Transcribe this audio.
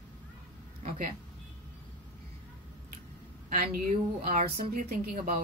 Okay. And you are simply thinking about